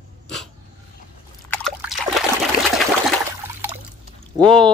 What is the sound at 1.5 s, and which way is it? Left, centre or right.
Liquid, centre.